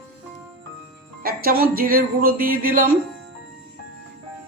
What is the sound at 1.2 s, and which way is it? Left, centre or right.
Speech, right.